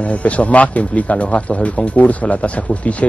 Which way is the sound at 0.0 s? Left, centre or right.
Left.